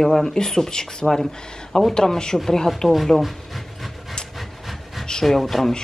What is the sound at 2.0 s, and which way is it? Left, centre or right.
Speech, left.